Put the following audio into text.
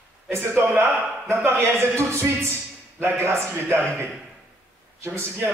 Et cet homme-là n'a pas réalisé tout de suite la grâce qui lui était arrivée. Je me souviens.